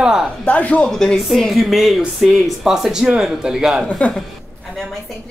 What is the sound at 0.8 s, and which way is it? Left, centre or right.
Speech, centre.